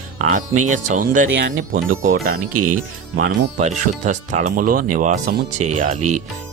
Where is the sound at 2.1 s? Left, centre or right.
Right.